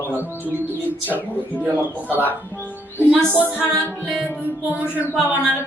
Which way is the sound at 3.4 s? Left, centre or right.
Right.